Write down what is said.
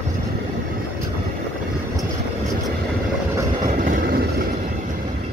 (no speech)